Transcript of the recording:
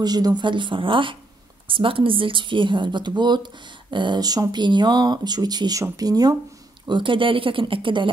وجدهم في هذا الفراح. سبق نزلت فيه البطبوط، champignons، شويت فيه champignons، وكذلك كنأكد على.